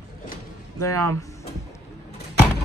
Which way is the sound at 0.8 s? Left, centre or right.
Centre.